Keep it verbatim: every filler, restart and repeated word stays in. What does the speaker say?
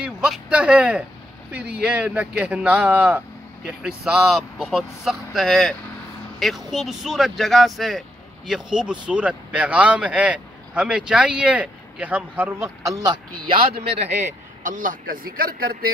वक्त है, फिर ये न कहना कि हिसाब बहुत सख्त है। एक खूबसूरत जगह से ये खूबसूरत पैगाम है। हमें चाहिए कि हम हर वक्त अल्लाह की याद में रहें, अल्लाह का जिक्र करते।